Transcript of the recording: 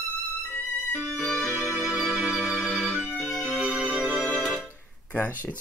Gosh, it's